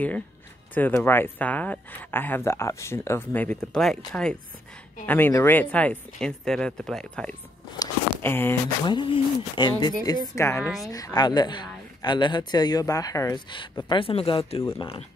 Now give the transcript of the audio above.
Here to the right side, I have the option of maybe the black tights. I mean the red tights instead of the black tights. And wait a minute. And this is Skylar's. I'll let her tell you about hers. But first I'm gonna go through with mine.